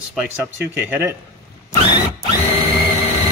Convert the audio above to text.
Spikes up to. Okay, hit it.